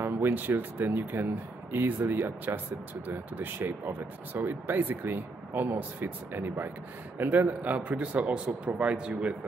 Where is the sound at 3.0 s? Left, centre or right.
Right.